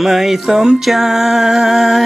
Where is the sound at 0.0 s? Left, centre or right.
Centre.